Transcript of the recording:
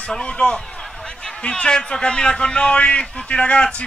Saluto Vincenzo, cammina con noi, tutti i ragazzi.